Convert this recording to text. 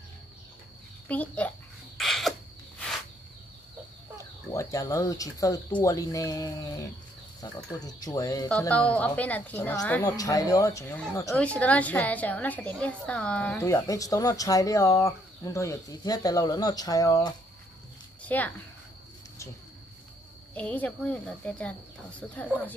Bí. Ủa chả lỡ chỉ tơi tua đi nè. Sao có tua chuột chuột. Tao tao ở bên là thì nó. Tao nó chạy đi chỉ nó chạy. Ừ, chỉ tao nó chạy, chạy nó chạy để biết sao. Tôi ở bên tao nó chạy đi à, muốn thôi giờ chỉ thiết tại lâu là nó chạy à. Thế à? Ấy cho朋友là để cho thảo số thật.